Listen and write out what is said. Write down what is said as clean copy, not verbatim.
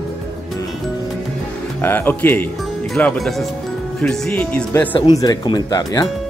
Okay, ich glaube, das ist für Sie ist besser unsere Kommentar, ja?